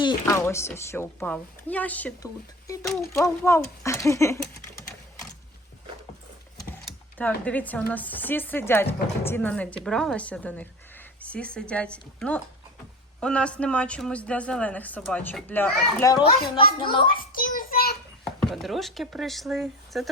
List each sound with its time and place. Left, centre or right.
0.0 s speech: centre
6.8 s speech: centre
17.1 s child singing: left
18.4 s speech: centre